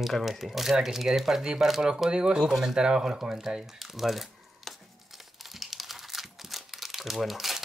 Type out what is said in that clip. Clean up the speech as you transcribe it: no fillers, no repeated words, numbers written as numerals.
Carmesí. O sea que si queréis participar por los códigos, comentar abajo en los comentarios. Vale. Pues bueno.